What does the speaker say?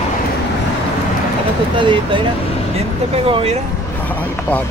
Están asustadita, mira. ¿Quién te pegó, mira? Ay, papá.